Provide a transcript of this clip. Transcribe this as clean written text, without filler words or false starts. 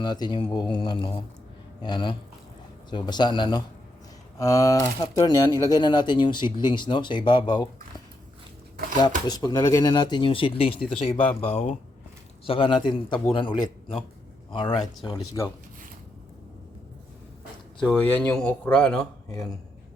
Natin yung buong ano, yan, no. So basa na, no. After nyan, ilagay na natin yung seedlings, no, sa ibabaw. Tapos pag nalagay na natin yung seedlings dito sa ibabaw, saka natin tabunan ulit, no. Alright, so let's go. So yan yung okra, no. Yan.